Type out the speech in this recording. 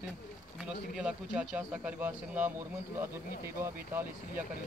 Cu milostivire la crucea aceasta care va însemna mormântul adormitei roabei tale, Silvia, care o